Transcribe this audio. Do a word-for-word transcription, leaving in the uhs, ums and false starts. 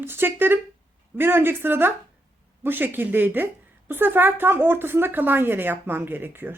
Çiçeklerim bir önceki sırada bu şekildeydi. Bu sefer tam ortasında kalan yere yapmam gerekiyor.